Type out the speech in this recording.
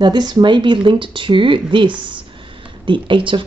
Now this may be linked to this, the Eight of